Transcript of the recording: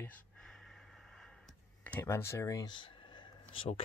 Hitman series, Soul.